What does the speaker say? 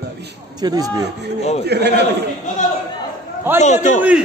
Ti je izbio. Ajde, Mili!